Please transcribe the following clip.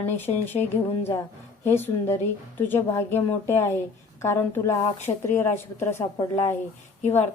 आणि संशय घेऊन जा. हे सुंदरी, तुझे भाग्य मोठे आहे, कारण तुला हा क्षत्रिय राजपुत्र सापडला आहे. ही वार्ता.